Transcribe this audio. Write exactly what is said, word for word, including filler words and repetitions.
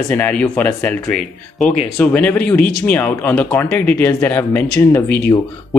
Scenario for a sell trade. Okay, so whenever you reach me out on the contact details that I have mentioned in the video,